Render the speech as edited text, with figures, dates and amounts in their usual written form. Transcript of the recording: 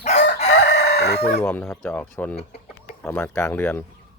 อันนี้ผู้นวมนะครับจะออกชน ประมาณกลางเดือน